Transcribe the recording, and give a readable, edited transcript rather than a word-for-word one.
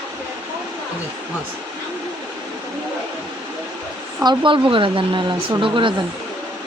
মাছ। অল্প অল্প করে দেন, নাহলে ছোটো করে দেন।